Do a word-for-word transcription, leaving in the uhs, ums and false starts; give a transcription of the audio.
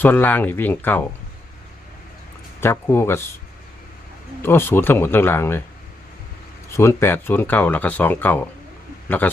ส่วนล่างนี่วิ่งเก้า จับคู่กับ โอ้ศูนย์ทั้งหมดทั้งล่างเลย ศูนย์แปดศูนย์เก้าแล้วก็สองเก้า แล้วก็